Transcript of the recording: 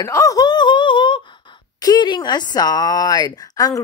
Oh, kidding aside, ang